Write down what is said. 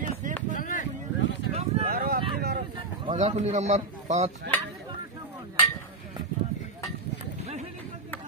Bhanjatuli number 5।